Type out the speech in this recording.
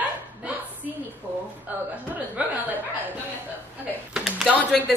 That's cynical. Oh gosh, I thought it was broken. I was like, bruh, don't mess up. Okay. Don't drink this.